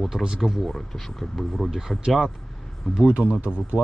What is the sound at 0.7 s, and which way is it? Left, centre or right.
Speech, centre.